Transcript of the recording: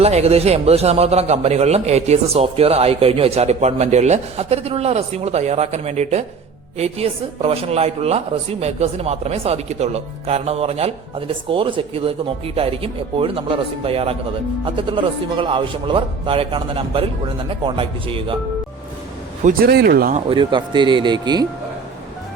ഏകദേശം 80 ശതമാനത്തോളം കമ്പനികളിലും ATS software ആയി കഴിഞ്ഞു HR ഡിപ്പാർട്ട്മെന്റുകളിൽ. അത്തരത്തിലുള്ള റെസ്യൂമുകൾ തയ്യാറാക്കാൻ വേണ്ടിയിട്ട് ATS professional ആയിട്ടുള്ള റെസ്യൂം മേക്കേഴ്സിന് മാത്രമേ സാധിക്കത്തുള്ളൂ. കാരണം എന്ന് പറഞ്ഞാൽ അതിന്റെ സ്കോർ ചെക്ക് ചെയ്ത് നോക്കിയിട്ടായിരിക്കും എപ്പോഴും നമ്മൾ റെസ്യൂം തയ്യാറാക്കുന്നത്. അത്തരത്തിലുള്ള റെസ്യൂമുകൾ ആവശ്യമുള്ളവർ താഴെ കാണുന്ന നമ്പറിൽ ഉടൻ തന്നെ കോൺടാക്ട് ചെയ്യുക. ഫുജൈറയിലുള്ള ഒരു കഫ്തേരിയയിലേക്ക്.